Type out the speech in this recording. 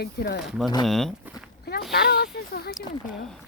들어요. 그만해. 그냥 따라와서 하시면 돼요.